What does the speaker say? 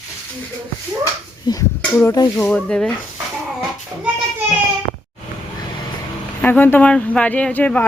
পুরোটাই গোবর দেবে। এখন তোমার বাজে হচ্ছে।